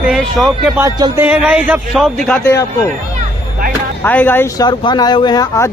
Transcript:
Shop के पास चलते हैं गाइस, अब शॉप दिखाते हैं आपको। हाय गाइस, शाहरुख खान आए हुए हैं आज।